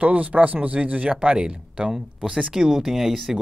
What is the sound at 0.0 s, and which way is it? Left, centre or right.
Speech, right.